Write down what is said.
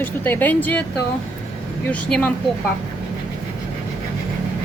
Coś tutaj będzie, to już nie mam chłopa.